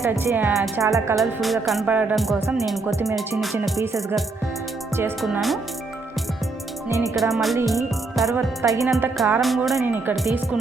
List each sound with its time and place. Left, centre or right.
0.0 s speech: centre
1.1 s speech: centre
3.5 s speech: centre
6.8 s speech: centre
7.2 s speech: centre
8.6 s speech: centre
8.9 s speech: centre